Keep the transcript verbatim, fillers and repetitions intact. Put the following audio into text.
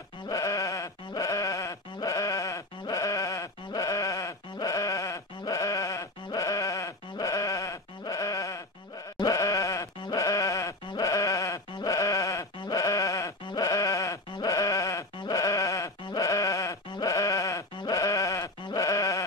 (no speech)